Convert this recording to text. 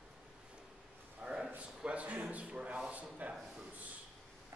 All right, questions for Allison Papenfuss?